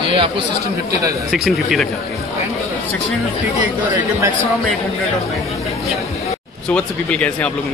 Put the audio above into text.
ये आपको 1650 तक। 1650 तक जाती है। 1650 की एक दो variety, maximum 800 और 900। So what's people, कैसे हैं आप लोग?